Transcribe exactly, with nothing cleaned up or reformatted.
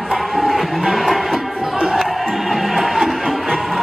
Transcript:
(no speech)